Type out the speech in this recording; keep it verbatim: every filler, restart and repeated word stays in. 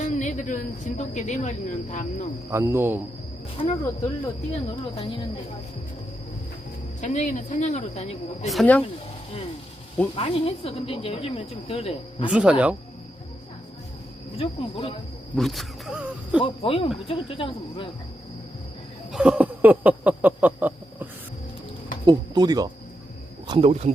애들은 진돗개 네 마리는 다 암놈. 안놈. 산으로 들로 뛰어놀러 다니는데 저녁에는 사냥하러 다니고. 근데 사냥? 요즘에는, 예. 어? 많이 했어. 근데 이제 요즘에는 좀 덜해. 무슨 사냥? 무조건 물어. 물. 뭐 보이면 무조건 쫓아가서 물어요. 오, 또 어디가? 간다, 어디 간다.